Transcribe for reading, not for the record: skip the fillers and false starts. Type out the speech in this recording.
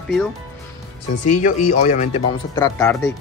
Rápido, sencillo, y obviamente vamos a tratar de